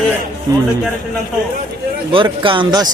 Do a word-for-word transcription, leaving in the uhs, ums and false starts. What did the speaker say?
बर, कांदा.